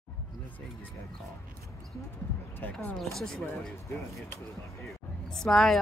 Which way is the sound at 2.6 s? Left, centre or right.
Left.